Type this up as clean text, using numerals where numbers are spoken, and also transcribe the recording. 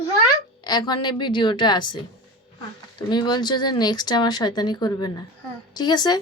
এখন এই ভিডিওটা আছে, তুমি বলছো যে নেক্সট আমার শয়তানি করবে না, ঠিক আছে?